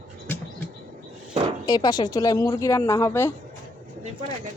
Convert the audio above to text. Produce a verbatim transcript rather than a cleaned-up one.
এই পাশের চুলায় মুরগি রান্না হবে।